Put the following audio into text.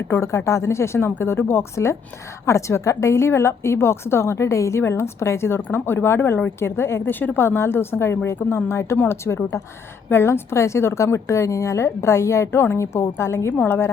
ഇട്ട് കൊടുക്കാം കേട്ടോ. അതിനുശേഷം നമുക്കിതൊരു ബോക്സിൽ അടച്ചു വെക്കാം. ഡെയിലി വെള്ളം ഈ ബോക്സ് തുറന്നിട്ട് ഡെയിലി വെള്ളം സ്പ്രേ ചെയ്ത് കൊടുക്കണം. ഒരുപാട് വെള്ളം ഒഴിക്കരുത്. ഏകദേശം ഒരു 14 ദിവസം കഴിയുമ്പോഴേക്കും നന്നായിട്ട് മുളച്ച് വരും കേട്ടോ. വെള്ളം സ്പ്രേ ചെയ്ത് കൊടുക്കാൻ വിട്ട് കഴിഞ്ഞ് കഴിഞ്ഞാൽ ഡ്രൈ ആയിട്ട് ഉണങ്ങിപ്പോകും കേട്ടോ. അല്ലെങ്കിൽ മുള വരാൻ.